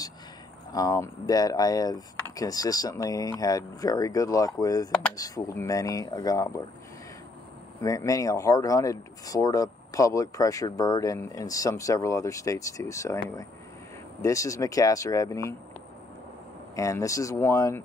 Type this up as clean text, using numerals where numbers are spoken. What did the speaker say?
That I have consistently had very good luck with and has fooled many a gobbler. Many a hard-hunted Florida public pressured bird, and some several other states too. So anyway, this is Macassar Ebony, and this is one.